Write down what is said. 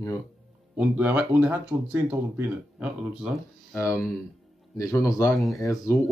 Ja. Und er hat schon 10.000 Pläne, ja, sozusagen. Ich wollte noch sagen, er ist so.